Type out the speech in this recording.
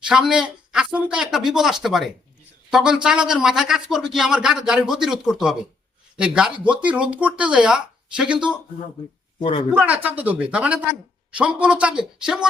সামনে আচমকা একটা বিপদ আসতে পারে, তখন চালকের মাথায় কাজ করবে কি আমার গাড়ির গতি রোধ করতে হবে। এই গাড়ি গতি রোধ করতে যাইয়া সে কিন্তু পুরাটা চাপতে ধরবে, তার মানে তার সম্পূর্ণ চাপে সে।